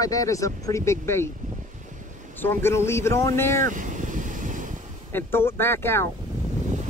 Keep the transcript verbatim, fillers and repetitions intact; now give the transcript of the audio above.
That is a pretty big bait. So I'm gonna leave it on there and throw it back out.